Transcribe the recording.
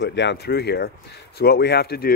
Put down through here. So what we have to do